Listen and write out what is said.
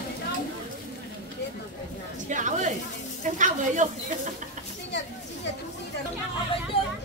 Chị Áo ơi, em cao người yêu. Sinh nhật.